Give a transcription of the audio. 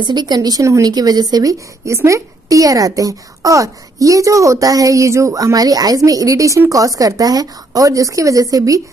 Acidic condition होने की वजह से भी इसमें टीयर आते हैं। और ये जो होता है, ये जो हमारी आईज में इरिटेशन कॉज करता है और जिसकी वजह से भी।